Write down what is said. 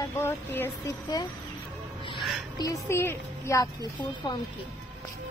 TSC তে। TSC ইয়া কি, full form কি?